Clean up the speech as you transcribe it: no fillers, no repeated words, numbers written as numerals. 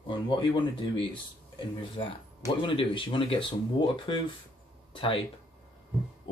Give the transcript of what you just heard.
And what you want to do is, and with that, what you want to do is you want to get some waterproof tape.